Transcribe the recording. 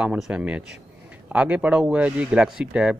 5100 mAh। आगे पड़ा हुआ है जी गैलेक्सी टैब।